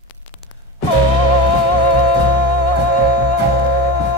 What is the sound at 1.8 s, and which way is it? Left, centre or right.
Music, left.